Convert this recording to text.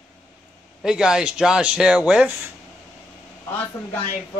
Hey guys, Josh here with Awesome Guy.